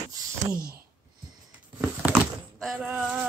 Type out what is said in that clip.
Let's see. That up.